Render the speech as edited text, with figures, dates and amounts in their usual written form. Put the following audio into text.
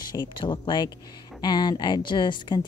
Shape to look like, and I just